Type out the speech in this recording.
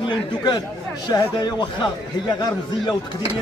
Imeddukal, ccahada-ya waxxa hiya ɣir رمزية وتقديرية.